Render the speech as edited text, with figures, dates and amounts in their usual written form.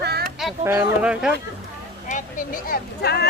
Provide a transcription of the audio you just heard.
กาแฟมาแล้วครับ แอดมินนี่แอบใช่